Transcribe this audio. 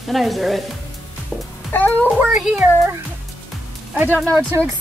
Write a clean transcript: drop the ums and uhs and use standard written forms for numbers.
And I deserve it. Oh, we're here. I don't know what to